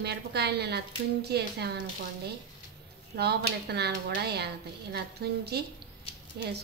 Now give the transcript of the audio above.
మిరపకాయలను ఇలా తుంచి వేసామనుకోండి, లోపల విత్తనాలు కూడా ఏగుతాయి. ఇలా తుంచి.